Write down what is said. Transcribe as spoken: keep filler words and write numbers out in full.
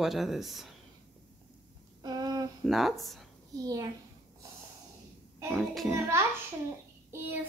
What are these? Mm, Nuts? Yeah. And Okay. in Russian is.